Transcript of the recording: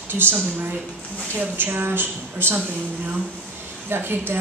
Do something right, take out the trash or something, you know. Got kicked out.